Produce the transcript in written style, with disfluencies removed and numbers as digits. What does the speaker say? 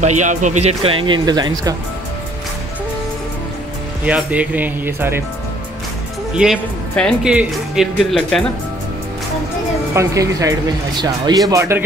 भाई आपको विजिट कराएंगे इन डिज़ाइंस का। ये आप देख रहे हैं, ये सारे, ये फ़ैन के इर्द गिर्द लगता है ना, पंखे की साइड में। अच्छा, और ये बॉर्डर।